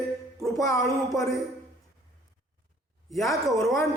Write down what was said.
कृपाळूपणे. या कौरवांच्या.